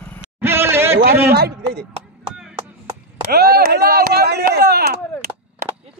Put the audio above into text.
Ball 1 run.